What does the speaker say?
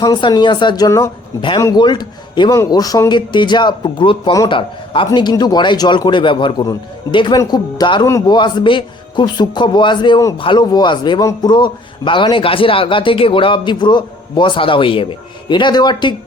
Function নিয়ে আসার জন্য ভ্যাম গোল্ড এবং ওর সঙ্গে তেজা গ্রোথ প্রমোটার আপনি কিন্তু গড়াই জল করে ব্যবহার করুন। দেখবেন খুব দারুণ বো আসবে, খুব সূক্ষ্ম বো আসবে এবং ভালো বো আসবে এবং পুরো বাগানে গাছের আগা থেকে গোড়া অবধি পুরো সাদা হয়ে যাবে। এটা দেওয়ার ঠিক